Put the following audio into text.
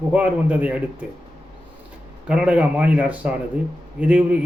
புகார் வந்ததை அடுத்து கர்நாடகா மாநில அரசானது.